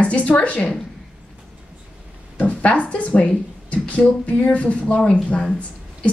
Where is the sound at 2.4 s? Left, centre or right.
Left.